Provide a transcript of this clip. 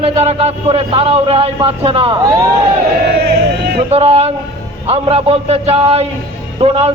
যারা কাজ করে তারাও রেহাই পাচ্ছে না। সুতরাং আমরা বলতে চাই, ডোনাল্ড।